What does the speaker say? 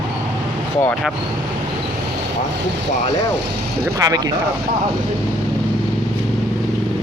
ฟอร์ดครับ ทุ่มกว่าแล้ว เดี๋ยวจะพาไปกินข้าว เลย